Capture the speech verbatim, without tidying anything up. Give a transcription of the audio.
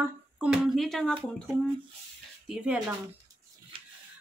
Kum hnih atanga kum thum tih vel ang.